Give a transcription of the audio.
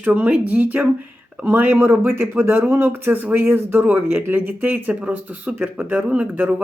Що ми дітям маємо робити подарунок, це своє здоров'я. Для дітей це просто супер подарунок дарувати.